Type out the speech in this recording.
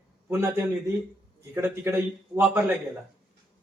पुन्हा त्या निधी इकडे तिकडे वापरला गेला.